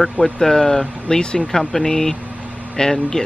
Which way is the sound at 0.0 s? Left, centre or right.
Centre.